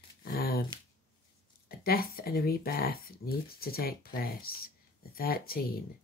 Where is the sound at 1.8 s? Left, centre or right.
Left.